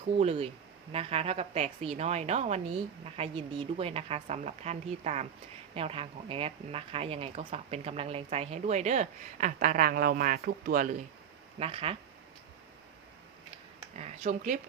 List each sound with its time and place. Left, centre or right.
0.2 s speech: right
11.6 s speech: right
13.9 s speech: right